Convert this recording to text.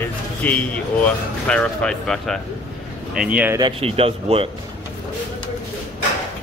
Is ghee or clarified butter. And yeah, it actually does work.